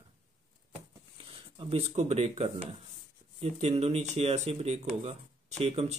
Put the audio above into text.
अब इसको ब्रेक करना है, ये 3 दूनी 6 ऐसे ब्रेक होगा, 6 कम।